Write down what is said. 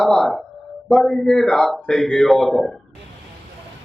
સામાન બળીને રાખ થઈ ગયો હતો.